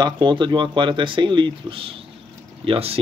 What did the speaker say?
Dá conta de um aquário até 100 litros. E assim.